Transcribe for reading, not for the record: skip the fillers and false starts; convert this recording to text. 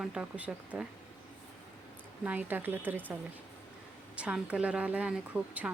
पण टाकू शकता, नाही टाकलं तरी चालेल. छान कलर आला आहे आणि खूप छान.